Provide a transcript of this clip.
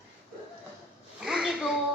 શું કીધું?